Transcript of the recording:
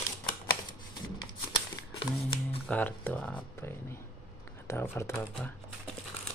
Ini kartu apa ini? Nggak tahu kartu apa.